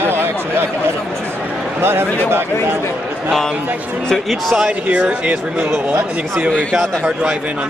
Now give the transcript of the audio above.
I'm not having to go back and download it. So each side here is removable, and you can see that we've got the hard drive in on